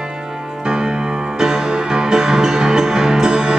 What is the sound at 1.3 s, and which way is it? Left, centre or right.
Music, centre.